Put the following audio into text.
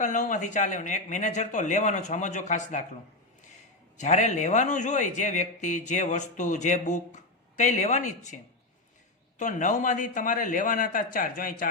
નવમાંથી ચાર લેવાનું, એક મેનેજર તો લેવાનો છે. સમજો ખાસ દાખલો. જ્યારે લેવાનું જ હોય, જે વ્યક્તિ, જે વસ્તુ, જે બુક કંઈ લેવાની જ છે, તો નવમાંથી તમારે લેવાના હતા ચાર. જો અહીં ચાર.